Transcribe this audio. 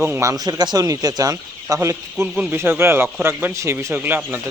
এবং মানুষের কাছেও নিতে চান, তাহলে কোন কোন বিষয়গুলো লক্ষ্য রাখবেন সেই বিষয়গুলো আপনাদের।